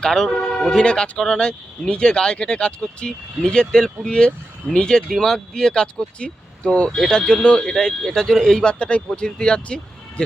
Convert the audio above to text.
কারোর অধীনে কাজ করা নয়, নিজে গায়ে খেটে কাজ করছি, নিজের তেল পুড়িয়ে নিজের দিমাগ দিয়ে কাজ করছি। তো এটার জন্য এই বার্তাটাই পৌঁছে দিতে যাচ্ছি যে।